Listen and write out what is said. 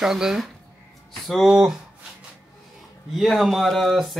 Struggle. सो ये हमारा।